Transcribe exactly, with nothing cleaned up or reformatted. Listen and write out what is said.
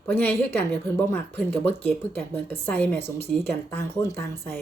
พ่อใหญ่คือกันก็เพิ่นบ่มักเพิ่นก็บ่เก็บคือกันเพิ่นก็ใส่แม่สมศรีกันต่างคนต่างใส่。